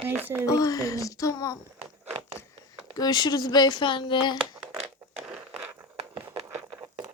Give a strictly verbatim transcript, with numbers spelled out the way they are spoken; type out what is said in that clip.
Neyse eve Ay, gidelim. tamam. Görüşürüz beyefendi.